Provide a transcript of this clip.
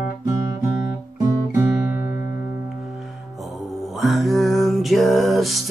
Oh, I'm just